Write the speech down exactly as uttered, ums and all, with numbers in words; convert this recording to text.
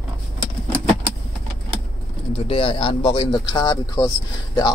And today I unbox in the car because the.